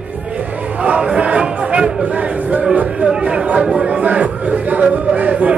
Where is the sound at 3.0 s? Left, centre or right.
Right.